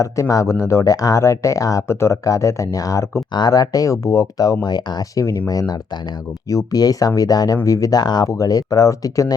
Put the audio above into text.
യാഥാർത്ഥ്യമാകുന്നതോടെ Arattai app തുറക്കാതെ തന്നെ ആർക്കും അറട്ടൈ ഉപഭോക്താവുമായി ആശയവിനിമയം നടത്താനാകും. UPI സംവിധാനം വിവിധ ആപ്പുകളിൽ പ്രവർത്തിക്കുന്ന.